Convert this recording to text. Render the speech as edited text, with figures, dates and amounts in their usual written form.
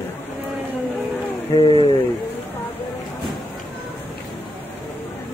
Hey.